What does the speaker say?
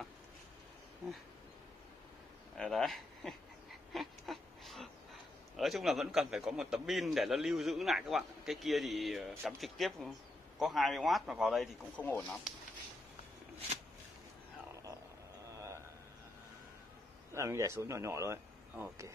Đấy. Nói chung là vẫn cần phải có một tấm pin để nó lưu giữ lại các bạn. Cái kia thì cắm trực tiếp có 20W mà vào đây thì cũng không ổn lắm. Là mình để xuống nhỏ nhỏ thôi. Ok.